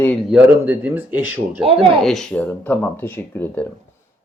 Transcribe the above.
Değil, yarım dediğimiz eş olacak, değil mi? Evet. Eş yarım. Tamam, teşekkür ederim.